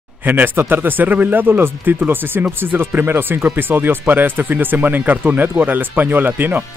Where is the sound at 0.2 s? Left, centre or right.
Right.